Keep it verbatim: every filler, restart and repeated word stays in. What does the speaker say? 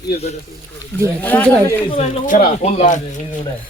দিয়ে।